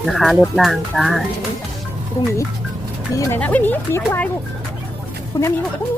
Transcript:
นะคะรถรางจ้า ดูหมี หมีอยู่ไหนนะอุ้ยหมีหมีควายลูก คุณแม่หมีลูก